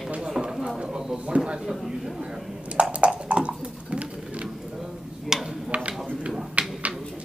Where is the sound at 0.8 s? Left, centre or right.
Right.